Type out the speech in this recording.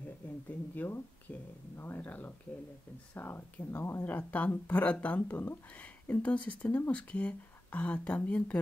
Entendió que no era lo que ella pensaba, que no era tan para tanto, ¿no? Entonces tenemos que también.